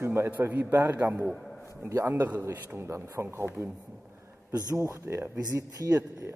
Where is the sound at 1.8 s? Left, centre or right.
Right.